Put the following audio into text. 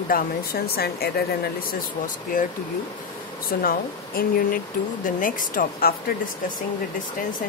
Dimensions and error analysis was clear to you. So now in unit 2, the next stop after discussing the distance and